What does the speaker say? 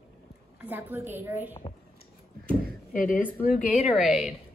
Is that blue Gatorade? It is blue Gatorade.